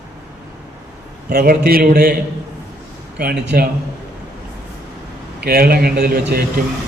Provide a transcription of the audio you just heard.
പ്രവൃത്തിയിലൂടെ കാണിച്ച കേരളം കണ്ടതിൽ വെച്ച് ഏറ്റവും.